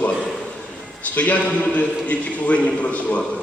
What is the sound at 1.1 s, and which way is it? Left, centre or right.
A man's voice, left.